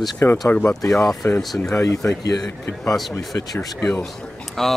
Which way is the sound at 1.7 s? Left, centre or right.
Left.